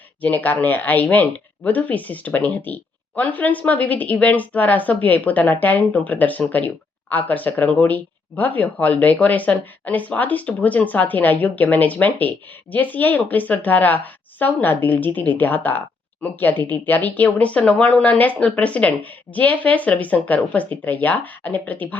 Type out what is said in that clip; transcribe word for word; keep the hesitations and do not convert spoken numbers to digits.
જેને કારણે આ ઇવેન્ટ વધુ વિશિષ્ટ બની હતી. કોન્ફરન્સમાં વિવિધ ઇવેન્ટ્સ દ્વારા સભ્યોએ પોતાના ટેલેન્ટનું પ્રદર્શન કર્યું. આકર્ષક રંગોળી, ભવ્ય હોલ ડેકોરેશન અને સ્વાદિષ્ટ ભોજન સાથેના યોગ્ય મેનેજમેન્ટે જેસીઆઈ અંકલેશ્વર દ્વારા સૌના દિલ જીતી લીધા હતા. મુખ્ય અતિથિ તરીકે ઓગણીસો નવ્વાણુંના નેશનલ પ્રેસિડેન્ટ જેએફએસ રવિશંકર ઉપસ્થિત રહ્યા અને પ્રતિભા.